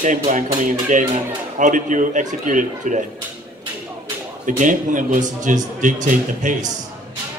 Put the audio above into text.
Game plan coming in the game, and how did you execute it today? The game plan was to just dictate the pace.